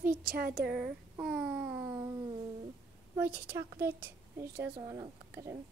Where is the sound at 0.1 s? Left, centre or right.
Right.